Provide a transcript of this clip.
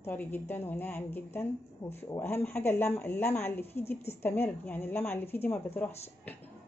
طري جدا وناعم جدا، واهم حاجة اللمعة اللي فيه دي بتستمر، يعني اللمعة اللي فيه دي ما بتروحش.